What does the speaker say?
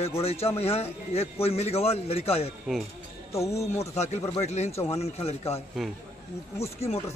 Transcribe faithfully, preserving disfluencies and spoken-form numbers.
गोड़ैचा में यहाँ एक कोई मिल गवा लड़का एक, तो वो मोटरसाइकिल पर बैठ लेकिन चौहानन का लड़का है, उसकी मोटर।